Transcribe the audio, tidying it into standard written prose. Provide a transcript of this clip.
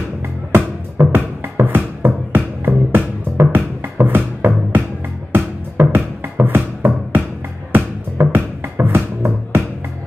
(no speech)